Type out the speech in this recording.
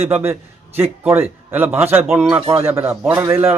এভাবে চেক করে, এগুলো ভাষায় বর্ণনা করা যাবে না। বর্ডার।